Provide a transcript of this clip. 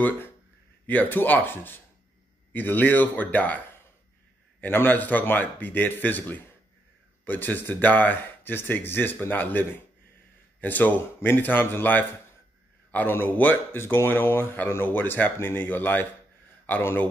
It. You have two options, either live or die. And I'm not just talking about be dead physically, but just to die, just to exist, but not living. And so many times in life, I don't know what is going on. I don't know what is happening in your life. I don't know.